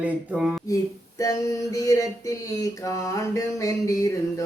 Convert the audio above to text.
இத்தந்திரத்தில் காண்டுமென்றிருந்தோம்.